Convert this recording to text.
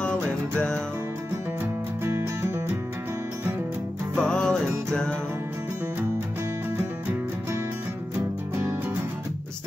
Falling down, falling down.